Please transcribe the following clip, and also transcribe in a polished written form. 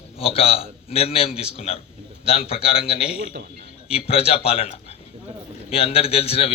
ఒక నిర్ణయం తీసుకున్నారు. దాని ప్రకారంగానే ఈ ప్రజాపాలన మీ అందరికి తెలిసిన.